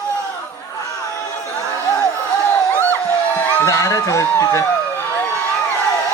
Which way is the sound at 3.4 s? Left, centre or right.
Left.